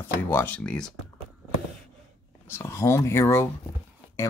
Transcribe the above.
To be watching these. So Home Hero.